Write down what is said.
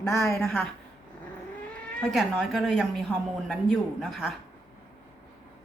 ได้นะคะ เถ้าแก่น้อยก็เลยยังมีฮอร์โมนนั้นอยู่นะคะ